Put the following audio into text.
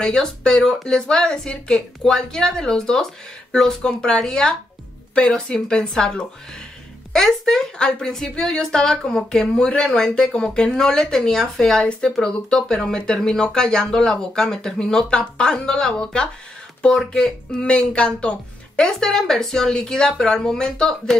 Ellos, pero les voy a decir que cualquiera de los dos los compraría, pero sin pensarlo. Este, al principio yo estaba como que muy renuente, como que no le tenía fe a este producto, pero me terminó callando la boca, me terminó tapando la boca, porque me encantó. Este era en versión líquida, pero al momento de